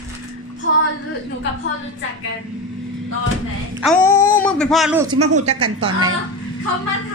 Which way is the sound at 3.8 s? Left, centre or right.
Centre.